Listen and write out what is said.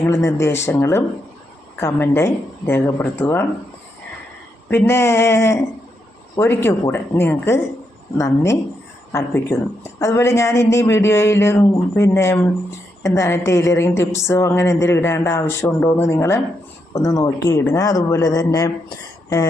നിങ്ങളുടെ നിർദ്ദേശങ്ങളും കമൻറ്റായി രേഖപ്പെടുത്തുക. പിന്നെ ഒരിക്കൽ കൂടെ നിങ്ങൾക്ക് നന്ദി അർപ്പിക്കുന്നു. അതുപോലെ ഞാൻ ഇനി വീഡിയോയിൽ പിന്നെ എന്താണ് ടൈലറിങ് ടിപ്സോ അങ്ങനെ എന്തെങ്കിലും ഇടേണ്ട ആവശ്യമുണ്ടോ എന്ന് നിങ്ങൾ ഒന്ന് നോക്കി ഇടുക. അതുപോലെ തന്നെ.